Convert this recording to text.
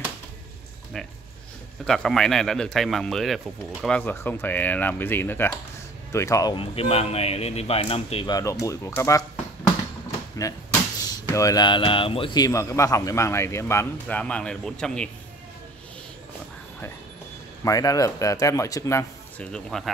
Đấy. Tất cả các máy này đã được thay màng mới để phục vụ các bác rồi, không phải làm cái gì nữa cả. Tuổi thọ của một cái màng này lên đến vài năm tùy vào độ bụi của các bác. Đấy. Rồi là mỗi khi mà các bác hỏng cái màng này thì em bán giá màng này là 400.000. Máy đã được test mọi chức năng, sử dụng hoàn hảo.